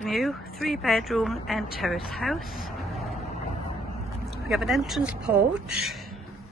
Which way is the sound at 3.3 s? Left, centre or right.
Left.